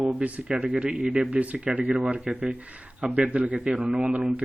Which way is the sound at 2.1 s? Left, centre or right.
Centre.